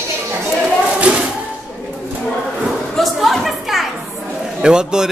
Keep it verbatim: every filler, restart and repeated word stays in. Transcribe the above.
Gostou, Cascais? Eu adorei.